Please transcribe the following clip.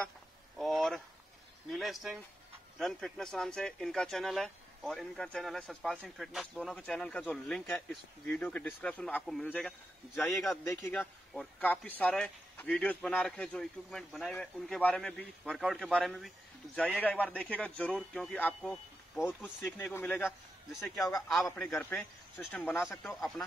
और Nilesh Singh run fitness नाम से इनका चैनल है और इनका चैनल है सचपाल सिंह फिटनेस। दोनों के चैनल का जो लिंक है इस वीडियो के डिस्क्रिप्शन में आपको मिल जाएगा, जाइएगा देखिएगा। और काफी सारे वीडियोस बना रखे हैं जो इक्विपमेंट बनाए हुए उनके बारे में भी, वर्कआउट के बारे में भी, तो जाइएगा एक बार देखिएगा जरूर, क्योंकि आपको बहुत कुछ सीखने को मिलेगा। जिससे क्या होगा, आप अपने घर पे सिस्टम बना सकते हो अपना।